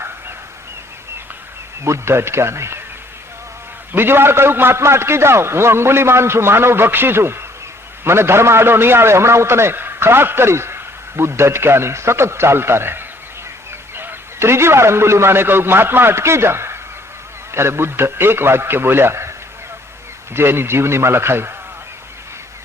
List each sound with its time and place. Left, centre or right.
1.8 s a man's voice: right
3.9 s a man's voice: right
20.3 s a man's voice: right